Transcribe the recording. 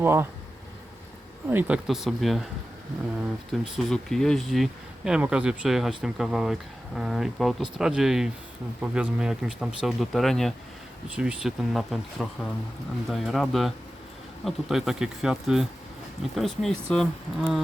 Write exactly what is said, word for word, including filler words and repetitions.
No i tak to sobie w tym Suzuki jeździ. Miałem okazję przejechać tym kawałek i po autostradzie, i w, powiedzmy jakimś tam pseudoterenie. Oczywiście ten napęd trochę daje radę. A tutaj takie kwiaty. I to jest miejsce,